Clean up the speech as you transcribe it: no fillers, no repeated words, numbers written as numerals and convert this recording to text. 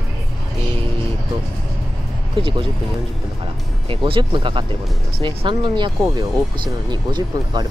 9時50分40分だから、50分かかってることになりますね。三宮神戸を往復するのに50分かかる。